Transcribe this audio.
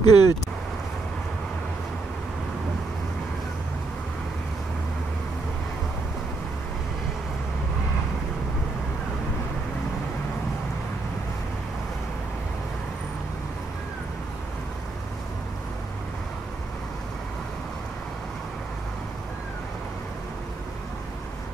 Good.